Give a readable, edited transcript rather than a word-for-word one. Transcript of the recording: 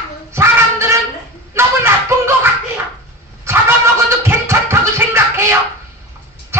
사람들은 너무 나쁜 것 같아요. 잡아먹어도 괜찮다고 생각해요.